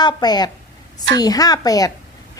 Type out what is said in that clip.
98 458